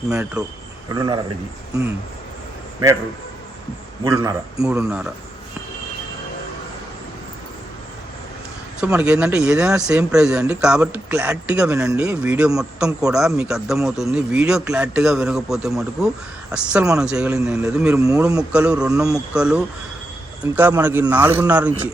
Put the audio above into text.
Metre. 2.5 అక్కడికి. Metre 3.5. 3.5. So మనకి ఏంటంటే ఏదైనా సేమ్ ప్రైస్ అండి. కాబట్టి క్లారిటీగా వినండి, వీడియో మొత్తం కూడా మీకు అర్థమవుతుంది. వీడియో క్లారిటీగా వినకపోతే మటుకు అస్సలు మనం చేయగలిగింది ఏం లేదు. మీరు 3 ముక్కలు, 2 ముక్కలు, ఇంకా మనకి 4.5 నుంచి.